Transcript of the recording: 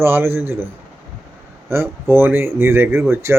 ఆలోచించడు. పోనీ నీ దగ్గరికి వచ్చారు.